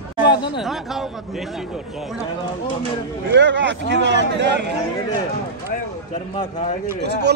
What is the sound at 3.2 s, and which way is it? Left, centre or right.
Speech, right.